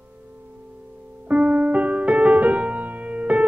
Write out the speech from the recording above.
(no speech)